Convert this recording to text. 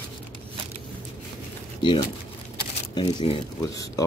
You know, anything with